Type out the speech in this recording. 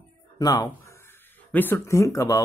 Now we should think about